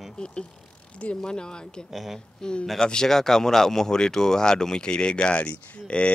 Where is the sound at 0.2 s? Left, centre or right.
Left.